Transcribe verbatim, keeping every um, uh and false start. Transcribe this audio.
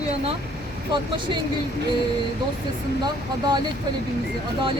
Bu yana Fatma Şengül e, dosyasında adalet talebimizi, adalet